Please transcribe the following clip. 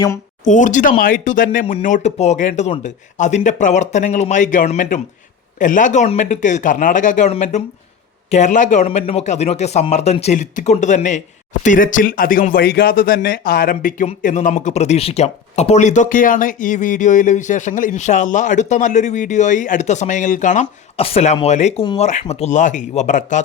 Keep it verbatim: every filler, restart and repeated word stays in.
ഊർജിതമായിട്ടു തന്നെ മുന്നോട്ട് പോകേണ്ടതുണ്ട്. അതിന്റെ പ്രവർത്തനങ്ങളുമായി ഗവൺമെൻറ്റും എല്ലാ ഗവൺമെൻറ്റും, കർണാടക ഗവൺമെൻറ്റും കേരള ഗവൺമെൻറ്റുമൊക്കെ അതിനൊക്കെ സമ്മർദ്ദം ചെലുത്തിക്കൊണ്ട് തന്നെ തിരച്ചിൽ അധികം വൈകാതെ തന്നെ ആരംഭിക്കും എന്ന് നമുക്ക് പ്രതീക്ഷിക്കാം. അപ്പോൾ ഇതൊക്കെയാണ് ഈ വീഡിയോയിലെ വിശേഷങ്ങൾ. ഇൻഷാ അല്ലാ അടുത്ത നല്ലൊരു വീഡിയോയായി അടുത്ത സമയങ്ങളിൽ കാണാം. അസ്സലാമു അലൈക്കും വറഹ്മത്തുള്ളാഹി വബറകാതുഹു.